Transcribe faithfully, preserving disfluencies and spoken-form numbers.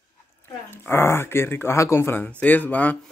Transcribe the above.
Ah, qué rico. Ajá, con francés, va.